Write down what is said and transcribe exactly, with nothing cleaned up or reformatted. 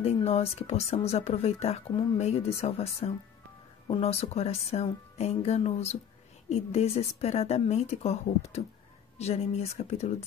Em nós que possamos aproveitar como meio de salvação. O nosso coração é enganoso e desesperadamente corrupto. Jeremias capítulo